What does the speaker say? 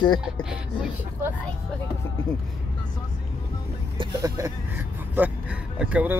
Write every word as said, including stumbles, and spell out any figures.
A câmera.